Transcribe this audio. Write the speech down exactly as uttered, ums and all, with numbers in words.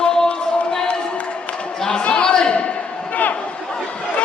자, 상하리.